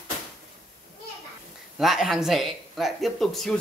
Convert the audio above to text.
Lại hàng rẻ, lại tiếp tục siêu.